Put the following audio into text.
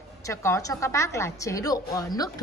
Có cho các bác là chế độ nước.